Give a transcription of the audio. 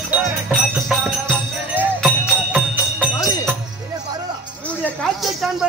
உன்னுடைய காட்சியை காண்ப.